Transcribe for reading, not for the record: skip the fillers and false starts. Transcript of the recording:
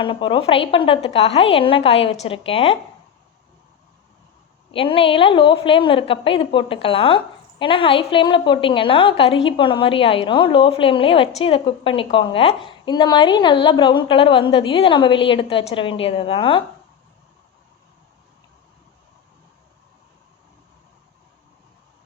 பண்ண போகிறோம். ஃப்ரை பண்ணுறதுக்காக எண்ணெய் காய வச்சுருக்கேன். எண்ணெயில் லோ ஃப்ளேமில் இருக்கப்ப இது போட்டுக்கலாம். ஏன்னா ஹை ஃப்ளேமில் போட்டிங்கன்னா கருகி போன மாதிரி ஆயிரும். லோ ஃப்ளேம்லேயே வச்சு இதை குக் பண்ணிக்கோங்க. இந்த மாதிரி நல்லா ப்ரௌன் கலர் வந்ததையும் இதை நம்ம வெளியே எடுத்து வச்சிட வேண்டியது தான்.